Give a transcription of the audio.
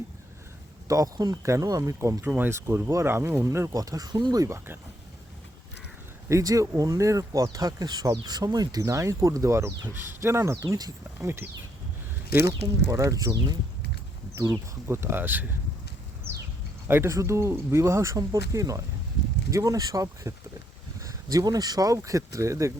তখন কেন আমি কম্প্রোমাইজ করব আর আমি অন্যের কথা শুনবই বা কেন? এই যে অন্যের কথাকে সবসময় ডিনাই করে দেওয়ার অভ্যেস, যে না না তুমি ঠিক না আমি ঠিক, এরকম করার জন্যই দুর্ভাগ্যতা আসে। আর এটা শুধু বিবাহ সম্পর্কেই নয়, জীবনের সব ক্ষেত্রে, জীবনের সব ক্ষেত্রে দেখবেন।